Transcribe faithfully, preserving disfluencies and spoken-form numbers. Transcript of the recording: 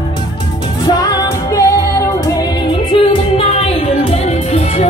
Trying to get away into the night, and then he hit you.